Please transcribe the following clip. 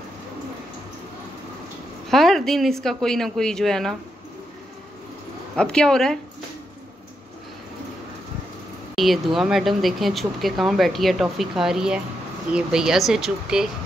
हर दिन इसका कोई ना कोई जो है ना। अब क्या हो रहा है? ये दुआ मैडम देखें छुप के कहाँ बैठी है, टॉफ़ी खा रही है। ये भैया से छुप के।